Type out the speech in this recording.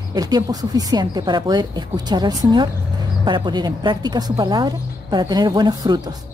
El tiempo suficiente para poder escuchar al Señor, para poner en práctica su palabra, para tener buenos frutos.